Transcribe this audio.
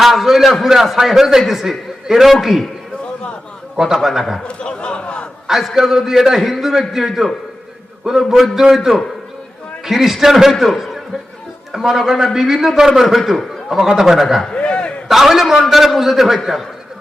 জইলা ফুরা ছাই হয়ে যাইতেছে, এরাও কি কথা কয় না কা? আজকাল যদি এটা হিন্দু ব্যক্তি হইতো, কোন বৌদ্ধ হইতো, খ্রিস্টান হইতো, মনে করেন না বিভিন্ন ধর্মের হইতো, আমার কথা কয় না কা, তাহলে মনটারে বুঝাতে পারতাম।